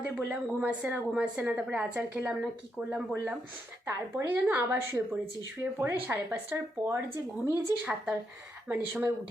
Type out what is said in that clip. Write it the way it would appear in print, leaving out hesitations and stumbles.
বললাম ঘুমাচ্ছে না ঘুমাচ্ছে না, তারপরে আচার খেলাম না কি করলাম বললাম, তারপরে যেন আবার শুয়ে পড়েছি। শুয়ে পড়ে 5:30টার পর যে ঘুমিয়েছি 7টার মানে সময় উঠে।